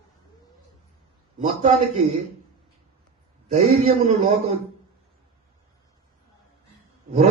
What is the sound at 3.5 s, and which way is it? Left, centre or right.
Speech, right.